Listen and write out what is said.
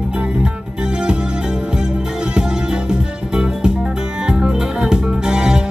(no speech)